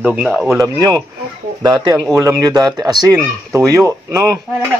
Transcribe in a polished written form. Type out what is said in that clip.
Na ulam nyo. Opo. Dati, ang ulam nyo dati, asin, tuyo, no? Wala.